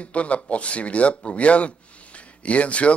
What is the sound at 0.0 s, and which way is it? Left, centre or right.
A man's voice, left.